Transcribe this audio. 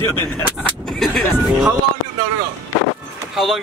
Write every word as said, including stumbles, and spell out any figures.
Doing this. How long do, no, no, no. How long?